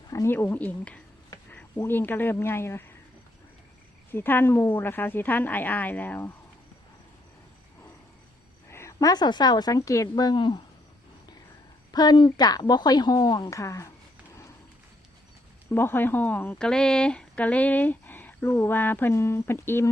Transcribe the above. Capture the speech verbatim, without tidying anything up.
อันนี้อุ๋งอิงค่ะ อุ๋งอิงก็เริ่มใหญ่แล้ว สีท่านมูแล้วค่ะสีท่านไอไอแล้ว มาเสาๆสังเกตเบิง เพิ่นจะบ่ค่อยห้องค่ะ บ่ค่อยห้องก็เลยก็เลยรู้ว่าเพิ่นเพิ่นอิ่ม